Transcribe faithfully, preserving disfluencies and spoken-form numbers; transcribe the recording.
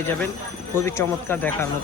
যাবেন, খুবই চমৎকার দেখার মতো।